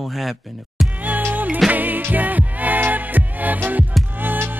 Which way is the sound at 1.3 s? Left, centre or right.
Right.